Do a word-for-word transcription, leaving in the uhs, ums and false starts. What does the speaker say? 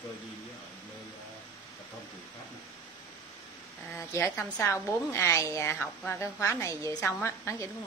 Cơ duyên với ở nơi tập thông từ pháp này. À, chị hỏi thăm sau bốn ngày học cái khóa này về xong á, bán chỉnh của.